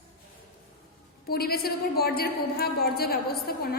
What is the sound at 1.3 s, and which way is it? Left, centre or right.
A woman's voice, left.